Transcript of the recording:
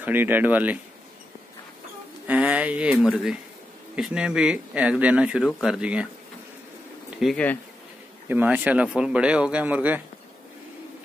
खड़ी रेड वाली है ये मुर्गी, इसने भी एग देना शुरू कर दिए। ठीक है, ये माशाल्लाह फुल बड़े हो गए मुर्गे।